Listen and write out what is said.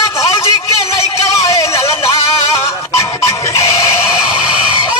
भौजी के लइकवा ए ललना।